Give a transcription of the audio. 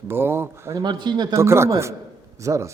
Bo Panie Marcinie, ten to Kraków. numer. Zaraz.